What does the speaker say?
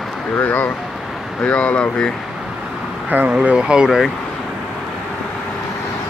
Yeah, they all out here having a little hoe day.